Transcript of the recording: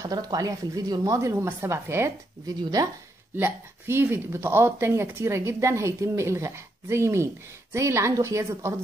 حضراتكم عليها في الفيديو الماضي اللي هم السبع فئات. الفيديو ده لا، في بطاقات تانية كتيرة جدا هيتم إلغائها. زي مين؟ زي اللي عنده حيازة أرض.